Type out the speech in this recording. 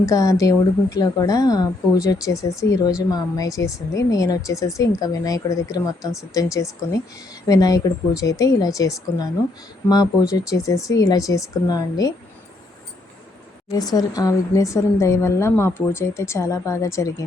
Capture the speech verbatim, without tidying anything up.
ఇంకా దేవుడి గుడిలో కూడా పూజ వచ్చేసేసి ఈరోజు మా అమ్మాయి చేసింది. నేను వచ్చేసేసి ఇంకా వినాయకుడి దగ్గర మొత్తం సిద్ధం చేసుకుని వినాయకుడి పూజ అయితే ఇలా చేసుకున్నాను. మా పూజ వచ్చేసేసి ఇలా చేసుకున్నా అండి. విఘ్నేశ్వరు ఆ విఘ్నేశ్వరుని దయ వల్ల మా పూజ అయితే చాలా బాగా జరిగింది.